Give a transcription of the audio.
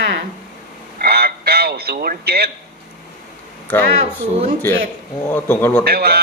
907 907 โอ้ ตรงกับรถ แต่ว่